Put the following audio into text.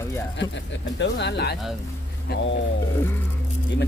Bây giờ. Hình tướng hả anh lại? Ừ. Ồ. Vậy mình.